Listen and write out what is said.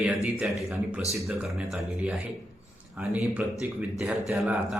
यादी त्या ठिकाणी प्रसिद्ध करण्यात आलेली आहे आणि प्रत्येक विद्यार्थ्याला आता.